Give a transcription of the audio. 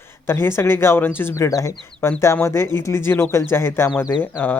तर हे सगळी गावरानचीच ब्रीड आहे, पण त्यामध्ये इथली जी लोकलची आहे त्यामध्ये.